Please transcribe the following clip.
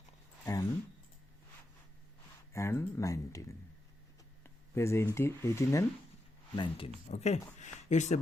And 19, page 18 and 19. Okay, it's.